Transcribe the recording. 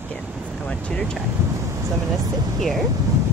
I want you to try. So I'm going to sit here.